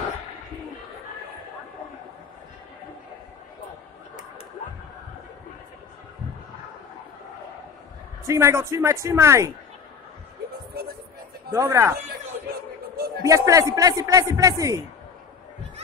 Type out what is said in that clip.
Trzymaj go, trzymaj, trzymaj! Dobra. Bierz plecy, plecy, plecy, plecy!